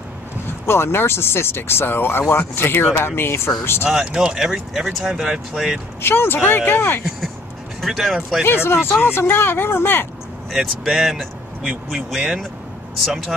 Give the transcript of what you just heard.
Well, I'm narcissistic, so I want to hear about me first. No, every time that I've played... Sean's a great guy. Every time I've played He's the most awesome guy I've ever met. It's been... We win sometimes.